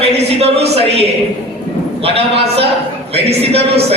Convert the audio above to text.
ವೆನಿಸಿದರೂ ಸರಿಯೇ, ವನವಾಸ ವೆನಿಸಿದರೂ.